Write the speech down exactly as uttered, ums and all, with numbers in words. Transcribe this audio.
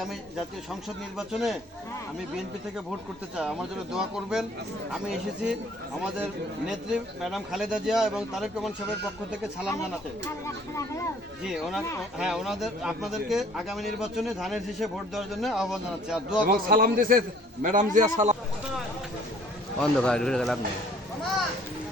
আমি জাতীয় সংসদ নির্বাচনে আমি বিএনপি থেকে ভোট করতে চাই, আমার জন্য দোয়া করবেন। আমি এসেছি আমাদের নেত্রী ম্যাডাম খালেদা জিয়া এবং তারেক রহমান সাহেবের পক্ষ থেকে সালাম জানাতে। জি, ওনার হ্যাঁ ওনাদের আপনাদেরকে আগামী নির্বাচনে ধানের শীষে ভোট দেওয়ার জন্য আহ্বান জানাচ্ছি আর দোয়া করবেন। এবং সালাম দিছে ম্যাডাম জিয়া সালাম। অন্ধকার ঘুরে লাভ নেই।